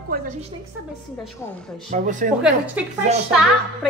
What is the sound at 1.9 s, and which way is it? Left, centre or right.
Speech, right.